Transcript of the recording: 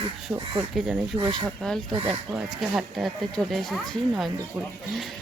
সকলকে জানাই শুভ সকাল। তো দেখো আজকে হাঁটতে হাঁটতে চলে এসেছি নরেন্দ্রপুরে।